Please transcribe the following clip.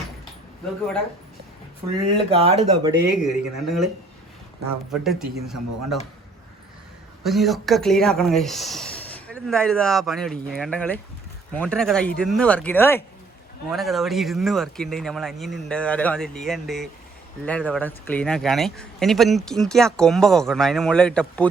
ഇതൊക്കെ ഇവിടെ ഫുള്ള് കാട് ഇതവിടെ കയറിയിരിക്കുന്നത് നിങ്ങൾ അവിടെ എത്തിക്കുന്ന സംഭവം കണ്ടോ. അപ്പൊ ഇനി ഇതൊക്കെ ക്ലീൻ ആക്കണം ഗൈസ്. എന്തായാലും ഇതാ പണി പിടിക്കുന്നത് കണ്ടങ്ങള്. മോട്ടനൊക്കെ ദാ ഇരുന്ന് വർക്ക് ചെയ്യുന്നത്. ഏയ് മോനൊക്കെ ദാ അവിടെ ഇരുന്ന് വർക്ക് ചെയ്യുന്നുണ്ട്. നമ്മൾ അനിയനുണ്ട്, അതേമാതിരി ലിയ ഉണ്ട്. എല്ലാവരും അവിടെ ക്ലീൻ ആക്കുകയാണ്. ഇനിയിപ്പോൾ എനിക്ക് ആ കൊമ്പൊക്കെ വെക്കണം. അതിന് മുകളിൽ ഇട്ട.